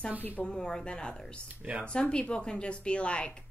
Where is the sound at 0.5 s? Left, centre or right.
Centre.